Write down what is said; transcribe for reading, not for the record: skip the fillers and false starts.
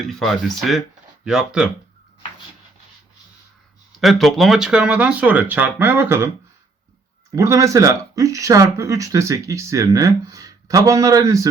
İfadesi yaptım. Evet, toplama çıkarmadan sonra çarpmaya bakalım. Burada mesela 3 çarpı 3 desek x yerine, tabanlar aynıysa.